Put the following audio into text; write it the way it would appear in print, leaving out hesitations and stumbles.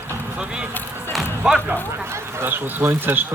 Gotowi? Walka! Zaszło słońce.